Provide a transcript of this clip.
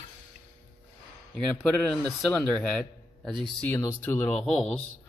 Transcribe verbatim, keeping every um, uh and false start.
You're gonna put it in the cylinder head, as you see in those two little holes.